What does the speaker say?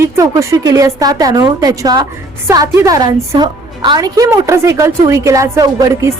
चौकशी केली असता त्यानं त्याच्या साथीदारांसह आणखी मोटरसायकल चोरी केल्याचं उघडकीस.